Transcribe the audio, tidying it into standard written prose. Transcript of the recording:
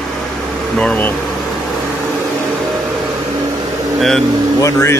Normal. And one reason.